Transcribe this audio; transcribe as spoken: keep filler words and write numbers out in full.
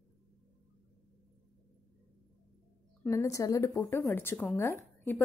நல்லா சல்லடை போட்டு வடிச்சுக்கோங்க. இப்போ